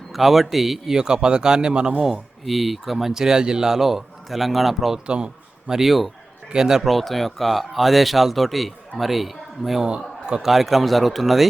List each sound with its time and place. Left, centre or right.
0.1 s a man's voice: centre
0.9 s speech: centre
2.4 s a man's voice: centre
5.0 s a sound: right
5.7 s a man's voice: centre
6.8 s a man's voice: centre